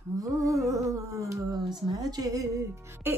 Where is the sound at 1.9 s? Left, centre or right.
Right.